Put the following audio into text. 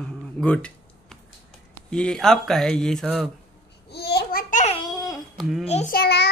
Good. ये आपका है ये सब? ये होता है। ये।